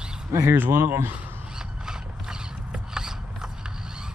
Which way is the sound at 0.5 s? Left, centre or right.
Right.